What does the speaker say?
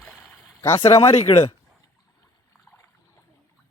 कासरा मार इकडं.